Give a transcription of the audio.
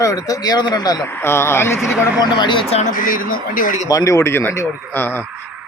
എടുത്ത് ഗിയർ ഒന്നും ഉണ്ടല്ലോ. ആ ആ കാലിന് ഇച്ചിരി കുഴപ്പമുണ്ട്, വടി വെച്ചാണ് പുള്ളി ഇരുന്ന് വണ്ടി ഓടിക്കുന്നത്. വണ്ടി ഓടിക്കുന്നത്. വണ്ടി ഓടിക്കുന്നത്. ആ ആ.